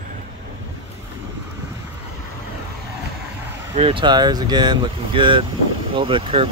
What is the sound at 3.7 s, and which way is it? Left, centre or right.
Speech, right.